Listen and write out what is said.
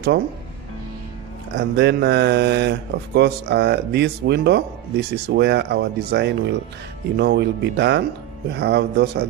And then of course this window, this is where our design will be done. We have those are